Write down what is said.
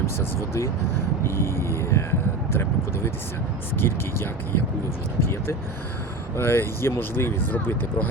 З води, і треба подивитися, скільки, як і яку ви воду п'єте. Є можливість зробити.